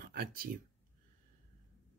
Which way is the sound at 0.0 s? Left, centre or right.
Right.